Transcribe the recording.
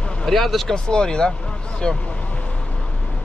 Рядышком с лори, да? Все.